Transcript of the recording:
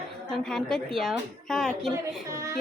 โรงทานก๋วยเตี๋ยวค่ะ กิน